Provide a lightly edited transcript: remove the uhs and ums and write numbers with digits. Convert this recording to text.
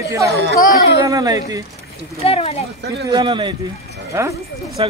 किती जणांना येते? किती जणांना येते? हा.